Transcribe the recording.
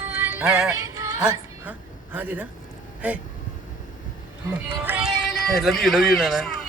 అదేనా? Hey, love you, love you నాన్న.